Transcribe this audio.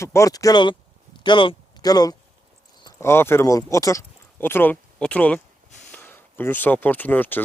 Barut gel oğlum. Gel oğlum. Gel oğlum. Aferin oğlum. Otur. Otur oğlum. Otur oğlum. Bugün supportunu örteceğiz.